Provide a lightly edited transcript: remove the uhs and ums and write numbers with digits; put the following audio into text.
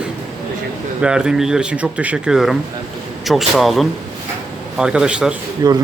Teşekkür ederim. Verdiğin bilgiler için çok teşekkür ediyorum. Çok sağ olun. Arkadaşlar, gördüğünüz